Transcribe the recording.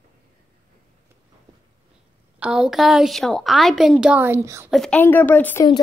Okay, so I've been done with Angry Birds Toons.